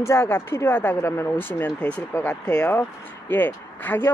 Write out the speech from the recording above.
자가 필요하다 그러면 오시면 되실 것 같아요. 예, 가격.